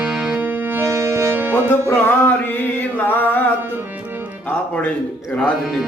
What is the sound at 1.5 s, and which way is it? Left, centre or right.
Music, left.